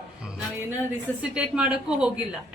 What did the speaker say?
ನಾವೇನೋ ರಿಸಸಿಟೇಟ್ ಮಾಡೋಕ್ಕೂ ಹೋಗಿಲ್ಲ.